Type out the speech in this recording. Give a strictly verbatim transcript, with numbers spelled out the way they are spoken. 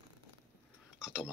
固ま